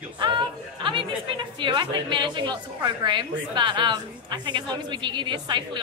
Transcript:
I mean, there's been a few. I think managing lots of programs, but I think as long as we get you there safely.